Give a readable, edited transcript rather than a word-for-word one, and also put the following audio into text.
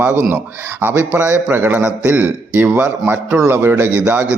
ആകുന്നു. അഭിപ്രായ പ്രകടനത്തിൽ ഇവർ മറ്റുള്ളവരുടെ.